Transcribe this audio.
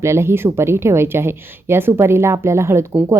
आपल्याला ही सुपारी ठेवायची आहे. या सुपारीला आपल्याला हळद कुंकू.